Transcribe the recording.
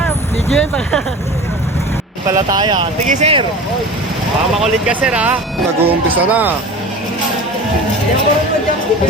Video yan. Pala tayo. Sige, sir. Baka makulit ka, sir, ha? Nag-uumpisa na.